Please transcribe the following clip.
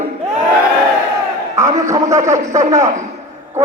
আমি ক্ষমতা চাইতে চাই না।